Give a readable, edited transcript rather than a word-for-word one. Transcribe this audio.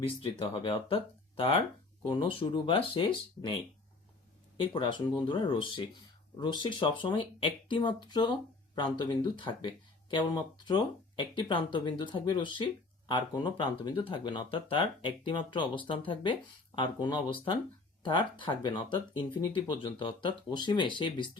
বিস্তৃত হবে, অর্থাৎ তার কোনো শুরু বা শেষ নেই। এরপর আসুন বন্ধুরা রশ্মি। রশ্মির সবসময় একটি মাত্র প্রান্তবিন্দু থাকবে, কেবলমাত্র একটি প্রান্তবিন্দু থাকবে রশ্মির, আর কোনো প্রান্তবিন্দু থাকবে না, অর্থাৎ তার একটি মাত্র অবস্থান থাকবে, আর কোনো অবস্থান তার থাকবে না, অর্থাৎ ইনফিনিটি পর্যন্ত, অর্থাৎ অসীমে সে বিস্তৃত।